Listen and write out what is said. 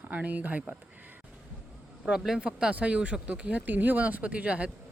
आणि घायपात. प्रॉब्लेम फक्त असा येऊ शकतो की ह्या तिन्ही वनस्पती ज्या आहेत.